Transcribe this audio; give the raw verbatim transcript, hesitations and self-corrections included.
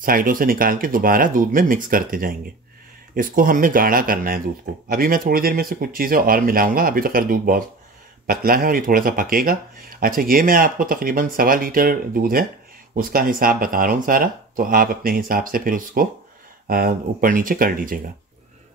साइडों से निकाल के दोबारा दूध में मिक्स करते जाएंगे। इसको हमने गाढ़ा करना है दूध को। अभी मैं थोड़ी देर में से कुछ चीज़ें और मिलाऊंगा। अभी तो खैर दूध बहुत पतला है और ये थोड़ा सा पकेगा। अच्छा, ये मैं आपको तकरीबन सवा लीटर दूध है उसका हिसाब बता रहा हूँ सारा, तो आप अपने हिसाब से फिर उसको ऊपर नीचे कर लीजिएगा।